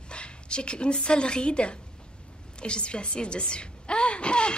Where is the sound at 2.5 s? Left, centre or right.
Left.